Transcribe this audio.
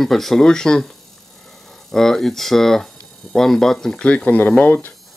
Simple solution. It's one button click on the remote.